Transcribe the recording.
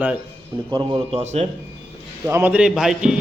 উনি কর্মরত আছে। তো আমাদের এই ভাইটি।